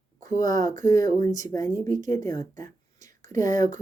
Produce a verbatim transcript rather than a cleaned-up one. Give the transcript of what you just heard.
그와 그의 온 집안이 믿게 되었다. 그리하여 그